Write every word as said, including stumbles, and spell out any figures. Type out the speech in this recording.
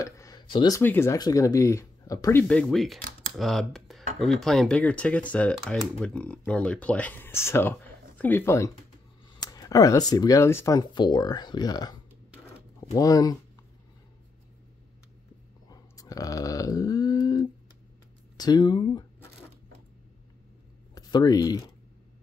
So this week is actually gonna be a pretty big week. Uh, we'll be playing bigger tickets that I wouldn't normally play. So it's gonna be fun. All right, let's see. We gotta at least find four. We got one, uh, two, three.